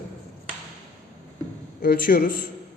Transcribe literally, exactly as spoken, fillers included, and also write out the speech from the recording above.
Ölçüyoruz.